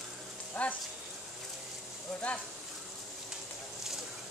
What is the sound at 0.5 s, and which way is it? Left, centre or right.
Speech, left.